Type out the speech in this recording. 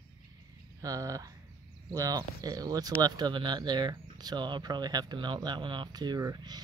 Well, what's left of a nut there, so I'll probably have to melt that one off too, or